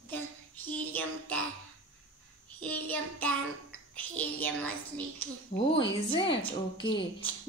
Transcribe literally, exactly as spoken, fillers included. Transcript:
The helium tank, helium tank, helium was leaking. Oh, is it? Okay.